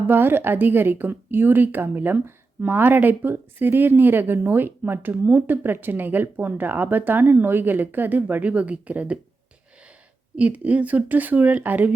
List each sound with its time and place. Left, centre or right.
0.1 s a woman's voice: right
10.3 s speech: right